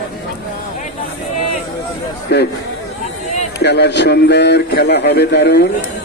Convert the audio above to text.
খেলা সুন্দর, খেলা হবে দারুণ।